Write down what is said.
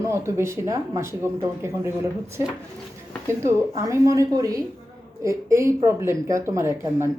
অত বেশি না, মাসিকও মোটামুটি এখন রেগুলার হচ্ছে। কিন্তু আমি মনে করি এই প্রবলেমটা তোমার একার না।